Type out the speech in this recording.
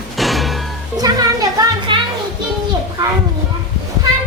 ชะครามเดี๋ยวก่อนข้างนี้กินหยิบข้างนี้ได้ห้าม